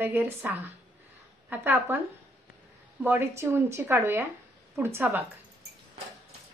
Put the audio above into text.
घेर 6. आता आपण बॉडीची उंची काढूया, पुढचा भाग.